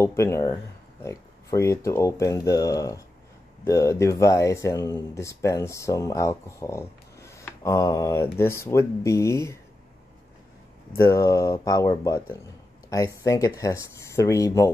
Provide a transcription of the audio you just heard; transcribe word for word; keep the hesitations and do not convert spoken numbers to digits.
Opener, like for you to open the the device and dispense some alcohol. Uh, this would be the power button. I think it has three modes.